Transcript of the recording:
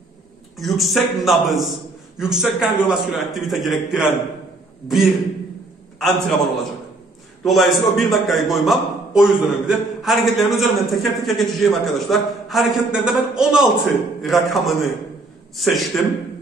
Yüksek nabız, yüksek kardiyovasküler aktivite gerektiren bir antrenman olacak. Dolayısıyla o bir dakikayı koymam o yüzden önemlidir. Hareketlerin üzerinden teker teker geçeceğim arkadaşlar. Hareketlerde ben 16 rakamını seçtim.